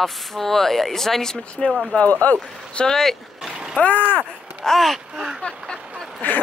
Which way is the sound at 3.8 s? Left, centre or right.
Left.